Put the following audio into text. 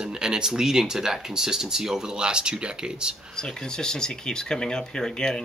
And it's leading to that consistency over the last 2 decades. So consistency keeps coming up here again.